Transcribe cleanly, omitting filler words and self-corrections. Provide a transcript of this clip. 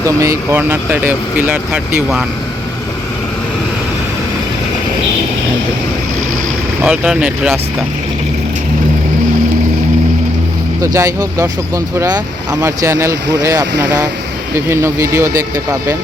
একদম এই কর্নারটা, এটা পিলার 31, অল্টারনেট রাস্তা। তো যাই হোক দর্শক বন্ধুরা, আমার চ্যানেল ঘুরে আপনারা বিভিন্ন ভিডিও দেখতে পাবেন।